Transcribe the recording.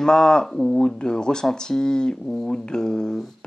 Ou de ressenti ou de